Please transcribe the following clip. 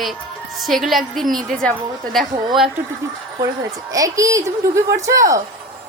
সেগুলো একদিন নিতে যাব। তো দেখো ও একটা টুপি পরে ফেলেছে। এ কি, তুমি টুপি পরছো?